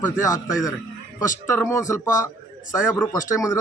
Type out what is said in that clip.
ಆಗ್ತಾ ಇದ್ದಾರೆ. First term ಒಂದು ಸ್ವಲ್ಪ ಸಾಹೇಬರು ಫಸ್ಟ್ ಟೈಮ್ ಅಂದರೆ.